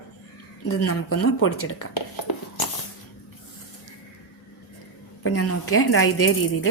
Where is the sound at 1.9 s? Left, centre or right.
Left.